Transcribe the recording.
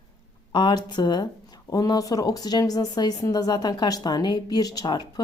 Artı. Ondan sonra oksijenimizin sayısında zaten kaç tane? 1 çarpı.